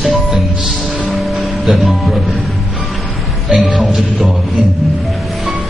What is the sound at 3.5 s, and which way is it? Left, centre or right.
Music, centre.